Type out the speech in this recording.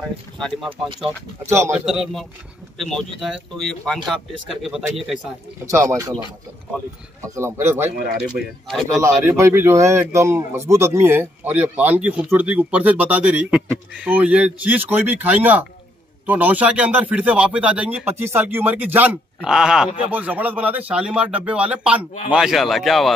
शालीमार पान शॉप। अच्छा, पे मौजूद है, तो ये पान का आप टेस्ट करके बताइए कैसा है। अच्छा, माशाल्लाह माशाल्लाह। अस्सलाम फरीद भाई। आरिफ भाई। माशाल्लाह, आरिफ भाई भी जो है एकदम मजबूत आदमी है और ये पान की खूबसूरती के ऊपर से बता दे रही, तो ये चीज कोई भी खाएगा तो नौशा के अंदर फिर से वापस आ जाएंगी 25 साल की उम्र की जान। बहुत जबरदस्त बनाते शालीमार डब्बे वाले पान। माशाल्लाह, क्या बात।